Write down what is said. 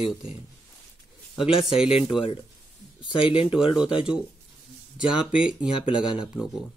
होते हैं। अगला silent word. Silent word होता है जो जहाँ पे यहाँ पे लगाना अपनों को।